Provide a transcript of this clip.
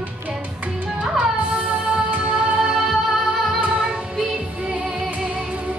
Can see my heart beating.